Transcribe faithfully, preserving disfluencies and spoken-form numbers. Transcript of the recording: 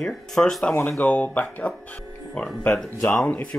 Here. First I want to go back up, or bed down if you